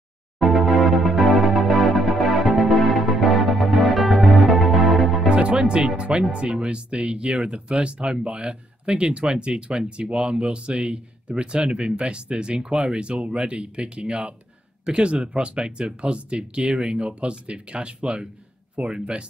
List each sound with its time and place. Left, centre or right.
0.4 s music: centre
5.3 s music: right
5.7 s speech: right